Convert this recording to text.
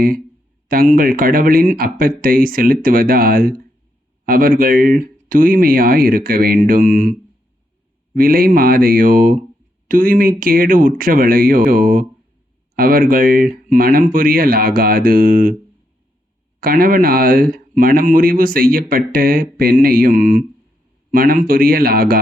தங்கள் கடவுளின் அப்பத்தை செலுத்துவதால் அவர்கள் தூய்மையாயிருக்க வேண்டும். விலை மாதையோ தூய்மைக்கேடு உற்றவளையோ அவர்கள் மணம் புரியலாகாது. கணவனால் மணமுறிவு செய்யப்பட்ட பெண்ணையும் மணம் புரியலாகாது.